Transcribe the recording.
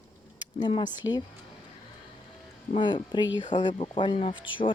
Нема слів. Ми приїхали буквально вчора.